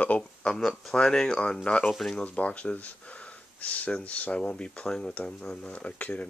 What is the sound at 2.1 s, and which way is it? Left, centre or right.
Speech, left.